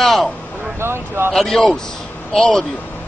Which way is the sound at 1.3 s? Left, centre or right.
Centre.